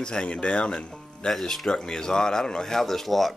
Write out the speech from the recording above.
Hanging down, and that just struck me as odd. I don't know how this lock